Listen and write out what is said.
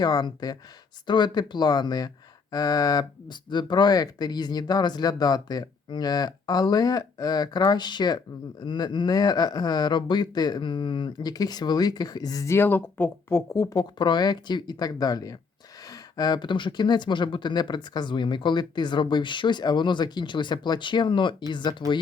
Варіанти, строїти плани, проекти різні, да, розглядати. Але краще не робити якихось великих сделок, покупок, проєктів і так далі. Тому що кінець може бути непредсказуемый, коли ти зробив щось, а воно закінчилося плачевно із-за твоїх.